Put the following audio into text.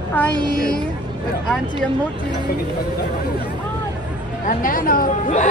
Hi, with Auntie and Mutti. And Nano.